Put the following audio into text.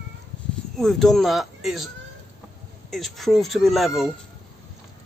We've done that. It's proved to be level.